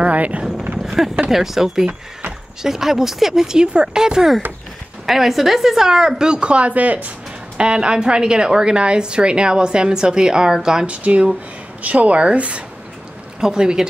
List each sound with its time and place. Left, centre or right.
0.0 s vehicle: right
0.8 s speech: centre
5.0 s speech: centre; by 7.1 s right
7.5 s a woman's voice: right
10.9 s speech: right
13.4 s speech: centre